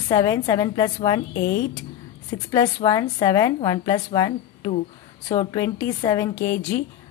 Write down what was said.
7, 7 plus 1 8, 6 plus 1 7, 1 plus 1 2. So 27 kg.